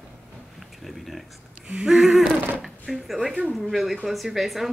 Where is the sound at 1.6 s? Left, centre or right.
Centre.